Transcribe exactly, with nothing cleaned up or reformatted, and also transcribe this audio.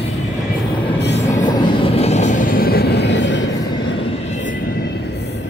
(no speech)